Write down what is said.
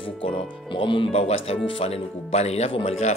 Kɔnɔ, mɔgɔ minnu b'aw ka stariw fa neni k'u ba neni, i n'a fɔ Malika.